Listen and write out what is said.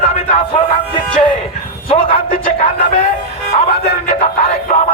নামে তারা স্লোগান দিচ্ছে। স্লোগান দিচ্ছে কার নামে? আমাদের নেতা তারেক রহমান।